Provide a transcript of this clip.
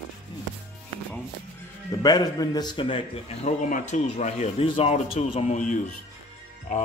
The battery's been disconnected, and here go my tools right here. These are all the tools I'm gonna use.